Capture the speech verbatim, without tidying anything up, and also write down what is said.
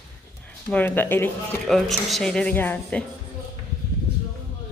Bu arada elektrik ölçüm şeyleri geldi.